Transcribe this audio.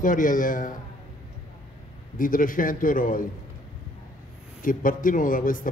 Storia di 300 eroi che partirono da questa.